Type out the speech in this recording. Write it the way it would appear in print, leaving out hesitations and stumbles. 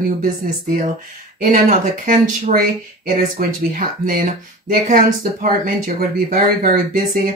New business deal in another country. It is going to be happening. The accounts department, you're going to be very, very busy.